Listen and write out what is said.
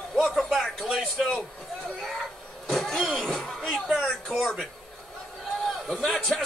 Welcome back, Kalisto. Meet Baron Corbin. The match has